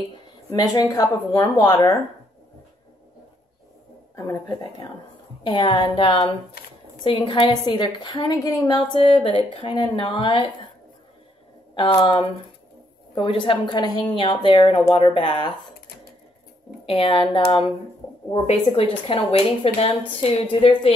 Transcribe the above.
Measuring cup of warm water. I'm going to put it back down. And so you can kind of see they're kind of getting melted, but it kind of not. But we just have them kind of hanging out there in a water bath. And we're basically just kind of waiting for them to do their thing.